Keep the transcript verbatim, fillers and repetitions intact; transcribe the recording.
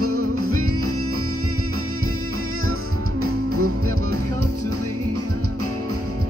Of this will never come to me.